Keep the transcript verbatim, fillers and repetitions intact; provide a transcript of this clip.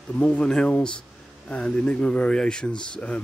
The Malvern Hills and Enigma Variations um,